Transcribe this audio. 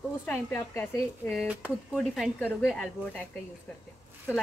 तो उस टाइम पे आप कैसे खुद को डिफेंड करोगे एल्बो अटैक का यूज़ करके। So